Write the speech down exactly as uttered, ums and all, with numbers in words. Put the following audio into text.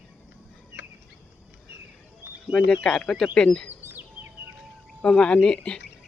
บรรยากาศก็จะเป็น ประมาณนี้